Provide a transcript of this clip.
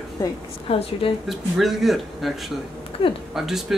Thanks. How's your day? It's been really good, actually. Good. I've just been